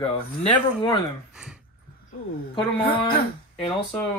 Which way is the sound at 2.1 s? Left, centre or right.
Centre.